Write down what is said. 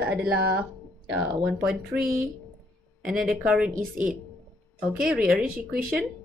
Adalah 1.3 and then the current is 8. Okay, rearrange equation.